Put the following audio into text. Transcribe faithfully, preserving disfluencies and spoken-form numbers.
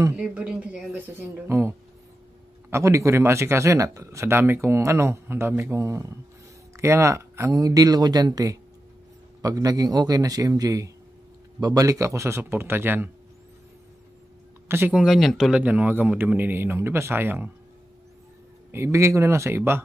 Libo din kasi ang gastusin doon. Oh. Ako di ko rin maasikaso yun at sa dami kong ano, ang dami kong, kaya nga ang deal ko dyan, te, pag naging okay na si M J, babalik ako sa suporta dyan. Kasi kung ganyan, tulad yan, mga gamot di man iniinom, di ba sayang? Ibigay ko na lang sa iba.